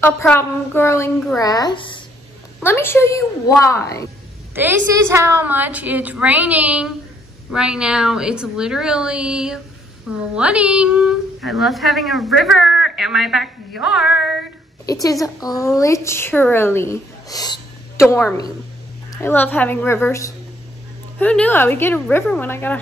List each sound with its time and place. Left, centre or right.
0.0 s a woman's voice: centre
4.6 s a woman's voice: centre
15.0 s a woman's voice: centre
19.2 s a woman's voice: centre